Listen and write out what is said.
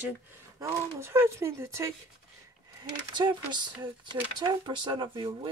It almost hurts me to take 10% of your